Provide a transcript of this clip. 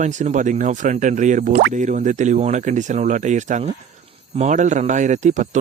பாயிண்ட்ஸ்னு பார்த்தீங்கன்னா front and rear both tyre வந்து தெளிவான கண்டிஷனில் உள்ள டயர்ஸ் தாங்க. மாடல் 2019.